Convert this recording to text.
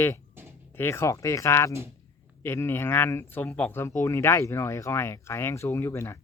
เทขอกเทคาน เอ็นนี่งานสมปอกสมปูนนี่ได้พี่น้องเอ้ย เขาให้ค่าแฮงสูงอยู่เป็นน่ะ